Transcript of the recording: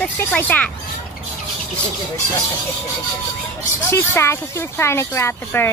The stick like that. She's sad because she was trying to grab the bird.